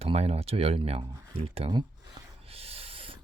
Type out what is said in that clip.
더 많이 나왔죠. 10명 1등.